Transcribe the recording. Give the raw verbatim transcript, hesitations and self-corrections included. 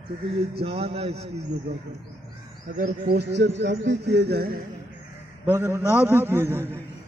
क्योंकि ये जान है इसकी योगा की। अगर पोस्चर कम भी किए जाए, बल्कि ना भी किए जाए।